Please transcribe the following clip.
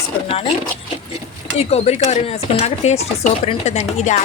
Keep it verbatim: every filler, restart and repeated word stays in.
వేసుకున్నాను. ఈ కొబ్బరి కారం వేసుకున్నాక టేస్ట్ సూపర్ ఉంటుందండి ఇది.